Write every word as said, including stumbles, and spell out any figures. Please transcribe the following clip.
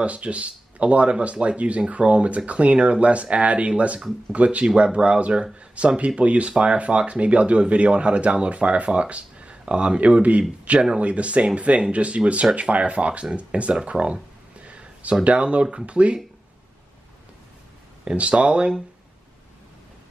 Us just a lot of us like using Chrome. It's a cleaner, less addy, less glitchy web browser. Some people use Firefox. Maybe I'll do a video on how to download Firefox. Um, it would be generally the same thing, just you would search Firefox in, instead of Chrome. So download complete, installing.